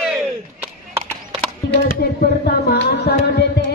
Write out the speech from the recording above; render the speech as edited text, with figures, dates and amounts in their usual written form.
Tiga set pertama antara DTM.